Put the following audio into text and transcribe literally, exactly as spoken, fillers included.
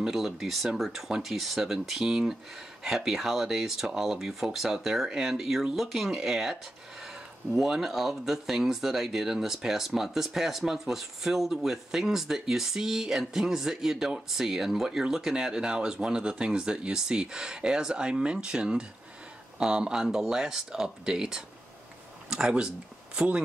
Middle of December twenty seventeen. Happy holidays to all of you folks out there. And you're looking at one of the things that I did in this past month. This past month was filled with things that you see and things that you don't see. And what you're looking at now is one of the things that you see. As I mentioned um, on the last update, I was fooling